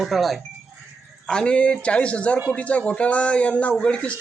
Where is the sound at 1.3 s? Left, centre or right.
Centre.